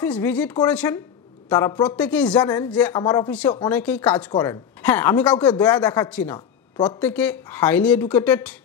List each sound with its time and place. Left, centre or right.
0.0 s speech: centre
6.3 s a sound: centre
7.0 s speech: centre